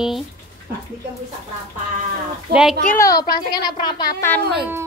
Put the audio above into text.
Plastik kuwi sak prapat. Lah iki lho, plastik enak perapatan meng.